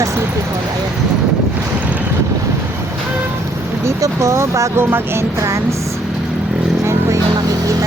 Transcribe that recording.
City Hall. Ayan po. Dito po, bago mag-entrance, ayan po yung makikita.